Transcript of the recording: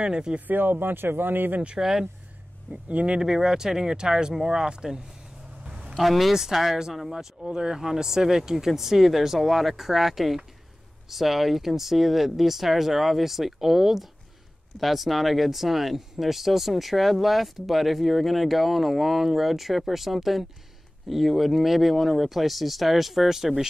And if you feel a bunch of uneven tread, you need to be rotating your tires more often. On these tires, on a much older Honda Civic, you can see there's a lot of cracking. So you can see that these tires are obviously old. That's not a good sign. There's still some tread left, but if you were gonna go on a long road trip or something, you would maybe want to replace these tires first or be